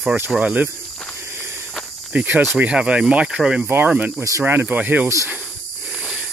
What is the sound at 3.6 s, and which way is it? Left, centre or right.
Speech, right.